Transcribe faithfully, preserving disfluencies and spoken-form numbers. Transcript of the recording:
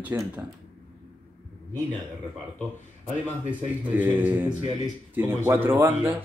Ochenta. Femenina de reparto, además de seis menciones Eh, especiales. Tiene cuatro bandas.